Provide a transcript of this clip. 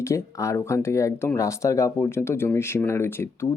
আর ওখান থেকে একদম রাস্তার গা পর্যন্ত জমির সীমানা রয়েছে। দু।